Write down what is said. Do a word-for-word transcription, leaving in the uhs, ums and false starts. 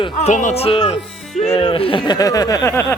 도너츠. Sweet of you.